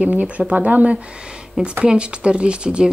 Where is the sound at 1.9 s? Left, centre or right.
Right.